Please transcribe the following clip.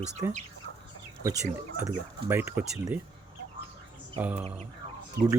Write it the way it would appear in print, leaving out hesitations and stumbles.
చూస్తే వచ్చింది, అదిగో బయటకు వచ్చింది. గుడ్లు.